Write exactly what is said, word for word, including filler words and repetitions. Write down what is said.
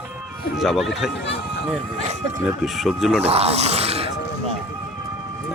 যাবা কোথায়? মেহেরপুর সবজি লটে।